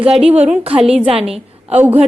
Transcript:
गाडीवरून खाली जाणे अवघड.